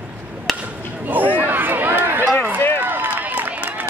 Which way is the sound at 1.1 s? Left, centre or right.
Right.